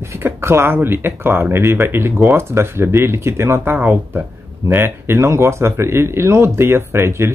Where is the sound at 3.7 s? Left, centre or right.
Right.